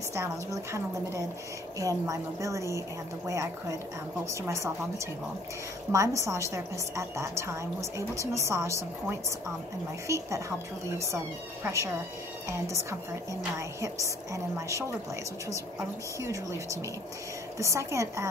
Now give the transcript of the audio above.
Down. I was really kind of limited in my mobility and the way I could bolster myself on the table. My massage therapist at that time was able to massage some points in my feet that helped relieve some pressure and discomfort in my hips and in my shoulder blades, which was a huge relief to me. The second